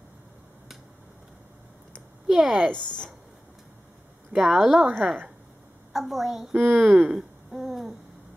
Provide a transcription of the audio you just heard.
Yes. Gao lo hả? A boy. Ừ. Ừ.